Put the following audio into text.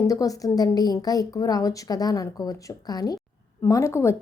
ఎందుకు వస్తుందండి, ఇంకా ఎక్కువ రావచ్చు కదా అని అనుకోవచ్చు. కానీ మనకు